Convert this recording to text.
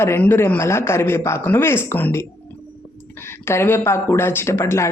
2 రెమ్మల కరివేపాకును వేసుకోండి. కరివేపాకు కూడా చిటపట్లాడ.